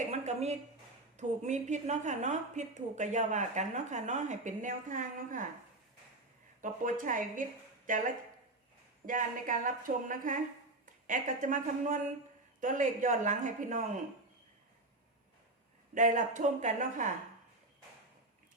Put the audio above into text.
มันก็มี ถูกมีผิดเนาะค่ะเนาะผิดถูกก็อย่าว่ากันเนาะค่ะเนาะให้เป็นแนวทางเนาะค่ะ ก็โปรดใช้วิจารณญาณในการรับชมนะคะ แอดก็จะมาคำนวณตัวเลขย้อนหลังให้พี่น้อง ได้รับชมกันเนาะค่ะ